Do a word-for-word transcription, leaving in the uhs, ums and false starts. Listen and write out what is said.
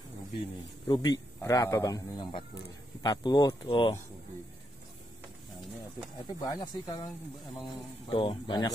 Ruby nih. Ruby berapa, Bang? Ini yang empat puluh. empat puluh tuh. Ruby. Nah, ini itu, itu banyak sih kalau emang tuh banyak.